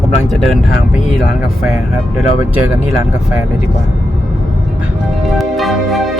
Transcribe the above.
กำลังจะเดินทางไปที่ร้านกาแฟครับ เดี๋ยวเราไปเจอกันที่ร้านกาแฟเลยดีกว่า